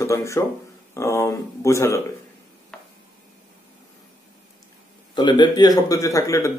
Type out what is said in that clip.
শতাংশ বোঝা যাবে। তাহলে ব্যাপিয়া শব্দটি থাকলে এটা।